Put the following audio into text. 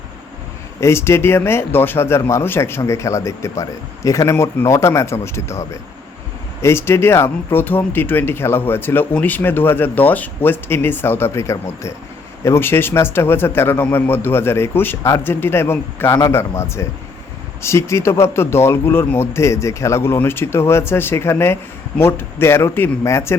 এই স্টেডিয়ামে 10,000 মানুষ একসঙ্গে খেলা দেখতে পারে। এখানে মোট 9টা ম্যাচ অনুষ্ঠিত হবে। এই স্টেডিয়াম প্রথম টি-20 খেলা হয়েছিল 19 মে 2010 West Indies south আফ্রিকার মধ্যে এবং শেষ ম্যাচটা হয়েছে 13 নভেম্বর 2021 আর্জেন্টিনা এবং কানাডার মাঝে। স্বীকৃতপ্রাপ্ত দলগুলোর মধ্যে যে খেলাগুলো অনুষ্ঠিত হয়েছে সেখানে মোট 13টি ম্যাচের।